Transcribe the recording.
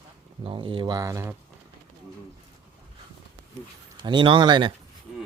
น้องเอวานะครับ อันนี้น้องอะไรเนี่ย